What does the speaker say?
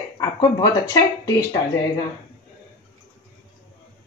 आपको बहुत अच्छा टेस्ट आ जाएगा।